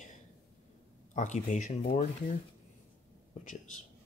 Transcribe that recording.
Occupation board here, which is